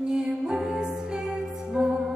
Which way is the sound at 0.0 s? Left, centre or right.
Centre.